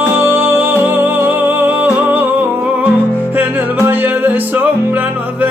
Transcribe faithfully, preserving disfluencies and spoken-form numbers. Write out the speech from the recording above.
En el valle de sombra no hace.